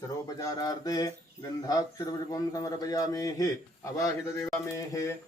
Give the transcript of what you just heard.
सर्वोपचारार्थे गन्धाक्षरपुष्पं समर्पयामि। अवाहितदेवामेः।